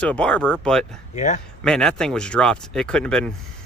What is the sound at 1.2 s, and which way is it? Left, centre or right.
Speech, left.